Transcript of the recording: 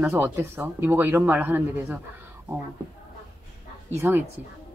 만나서 어땠어? 이모가 이런 말을 하는 데 대해서 이상했지.